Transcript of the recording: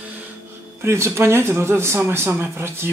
Принцип понятен, вот это самое-самое противное.